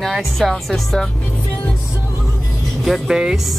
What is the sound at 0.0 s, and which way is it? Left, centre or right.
Speech, centre.